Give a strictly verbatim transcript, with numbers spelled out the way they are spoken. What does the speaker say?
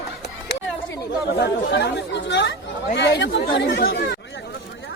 এরকম।